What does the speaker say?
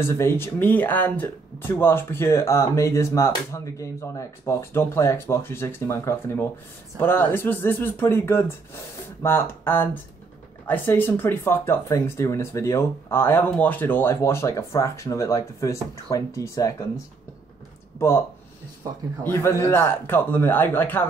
Of age. Me and Two Welsh here made this map. It's Hunger Games on Xbox. Don't play Xbox 360 Minecraft anymore. But this was pretty good map, and I say some pretty fucked up things during this video. I haven't watched it all. I've watched like a fraction of it, like the first 20 seconds. But it's fucking hilarious. Even that couple of minutes, I can't.